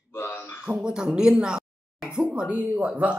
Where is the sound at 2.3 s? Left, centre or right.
Right.